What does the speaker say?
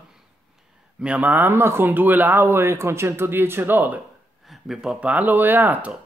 Mia mamma con due lauree con 110 lode, mio papà laureato.